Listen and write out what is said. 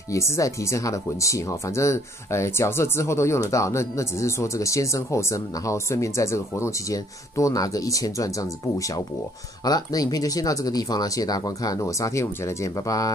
也是在提升他的魂器哈。反正角色之后都用得到，那只是说这个先升后升，然后顺便在这个活动期间多拿个1000钻这样子不无小补。好了，那影片就先到这个地方了，谢谢大家观看，那我是阿天，我们下次再见，拜拜。